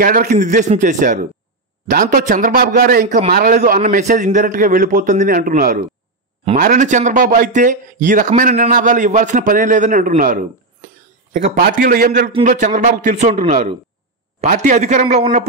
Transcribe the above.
కేడర్కి నిర్దేశం చేశారు. దాంతో చంద్రబాబు గారే ఇంకా మారలేదు అన్న మెసేజ్ ఇండైరెక్ట్ గా వెళ్లిపోతుందని అంటున్నారు. మారిన చంద్రబాబు అయితే ఈ రకమైన నినాదాలు ఇవ్వాల్సిన పనే లేదని అంటున్నారు. ఇక పార్టీలో ఏం జరుగుతుందో చంద్రబాబుకు తెలుసు అంటున్నారు. పార్టీ అధికారంలో ఉన్నప్పుడు